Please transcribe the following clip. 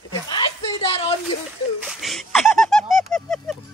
If I see that on YouTube.